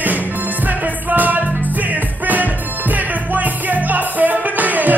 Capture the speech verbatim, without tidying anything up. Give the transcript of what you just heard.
Slip and slide, sit and spin, David Wayne, get up and begin.